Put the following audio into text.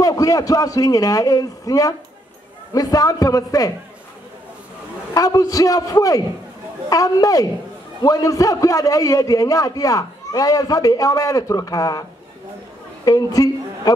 Okuo yi ɛtoa so yi nyinaa 6. Mesaa mpem sɛ abusuafoɔ yi, ɛmma yi, wɔnim sɛ Akua da ayie deɛ ɛnyɛ adeɛ a ɛyɛ sɛbe ɛwɔbɛyɛ no torokaa. Enti.